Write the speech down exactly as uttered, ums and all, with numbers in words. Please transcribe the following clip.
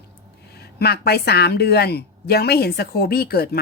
หมักไป สาม เดือนยังไม่เห็น SCOBY เกิดใหม่